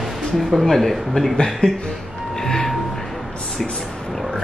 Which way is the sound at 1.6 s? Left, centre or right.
Left.